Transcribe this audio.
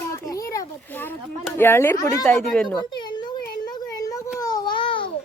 ಎಳ್ನೀರು ಕುಡಿತಾ ಇದೀವಿ ಅನ್ನು. ಹೆಣ್ಮಗು, ಹೆಣ್ಮಗು, ಹೆಣ್ಮಗು, ವಾವ್.